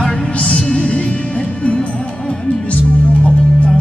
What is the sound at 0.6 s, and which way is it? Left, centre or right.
Music, left.